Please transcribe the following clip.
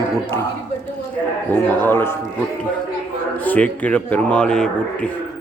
போற்றி. ஓம் மகாலட்சுமி போற்றி. சேக்கிழ பெருமாளே போற்றி.